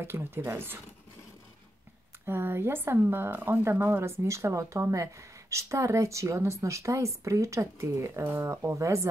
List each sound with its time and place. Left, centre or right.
0.0 s speech: right
2.2 s speech: right